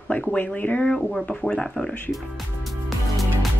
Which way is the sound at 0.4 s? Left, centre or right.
Left.